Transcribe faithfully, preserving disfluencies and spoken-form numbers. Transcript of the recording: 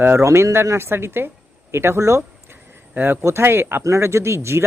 রমেন্দার নার্সারিতে। এটা হলো কোথায়, আপনারা যদি জিরা।